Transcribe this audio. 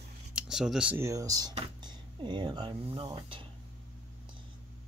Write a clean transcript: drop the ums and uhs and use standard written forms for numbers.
So this is, and I'm not.